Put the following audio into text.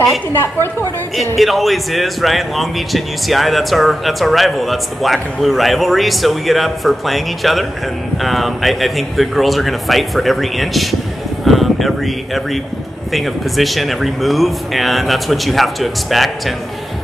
In that fourth quarter? It always is, right? Long Beach and UCI, that's our rival. That's the black and blue rivalry. So we get up for playing each other, and I think the girls are going to fight for every inch, every thing of position, every move, and that's what you have to expect. And